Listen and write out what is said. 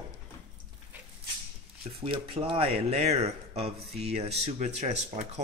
If we apply a layer of the Subertress by